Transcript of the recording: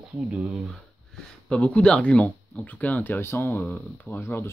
Pas beaucoup d'arguments, en tout cas intéressants pour un joueur de